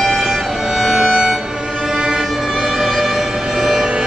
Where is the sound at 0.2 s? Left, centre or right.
Right.